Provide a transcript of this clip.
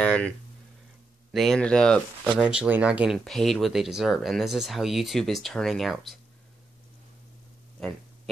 And they ended up eventually not getting paid what they deserved. And this is how YouTube is turning out. And